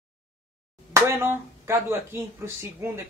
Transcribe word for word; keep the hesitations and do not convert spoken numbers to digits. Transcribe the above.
Bueno, cado aqui pro segundo.